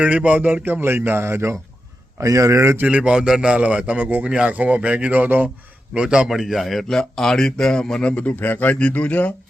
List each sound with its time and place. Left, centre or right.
0.0 s speech: right
2.1 s speech: right
2.8 s a man's voice: right
3.6 s a man's voice: right
5.9 s a man's voice: centre
6.2 s speech: centre
6.8 s speech: centre
8.1 s speech: left